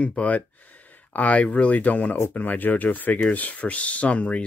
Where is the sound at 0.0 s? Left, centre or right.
Centre.